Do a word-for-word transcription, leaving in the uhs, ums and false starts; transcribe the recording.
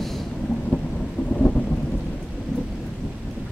(no speech)